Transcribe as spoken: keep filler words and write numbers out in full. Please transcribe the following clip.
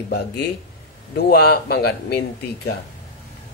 Dibagi dua pangkat min tiga.